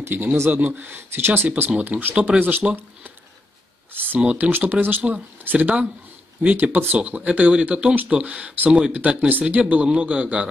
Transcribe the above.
Мы заодно сейчас и посмотрим, что произошло. Смотрим, что произошло. Среда, видите, подсохла. Это говорит о том, что в самой питательной среде было много агара.